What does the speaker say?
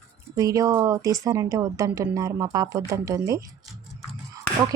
Video తీస్తానంటే వద్దంటున్నారు, మా పాప వద్దంటుంది. Okay.